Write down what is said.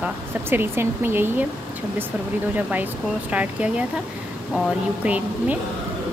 सबसे रिसेंट में यही है, 26 फरवरी 2022 को स्टार्ट किया गया था और यूक्रेन में।